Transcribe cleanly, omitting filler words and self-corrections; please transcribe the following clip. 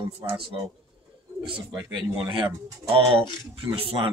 fly slow, and stuff like that. You want to have them all pretty much flying.